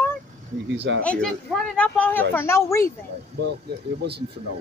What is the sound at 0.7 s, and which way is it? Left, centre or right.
Speech, right.